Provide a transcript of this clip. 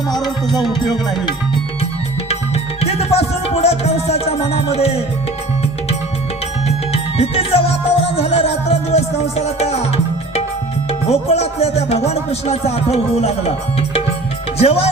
मारून तुझा उपयोग नाही. तिथपासून पुढे कंसाच्या मनामध्ये भीतीचं वातावरण झालं. रात्रंदिवस कंसाला त्या गोकुळातल्या त्या भगवान कृष्णाचा आठव होऊ लागला. जेव्हा.